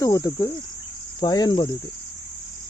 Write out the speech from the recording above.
மருத்துவத்துக்கு பயன்படுது.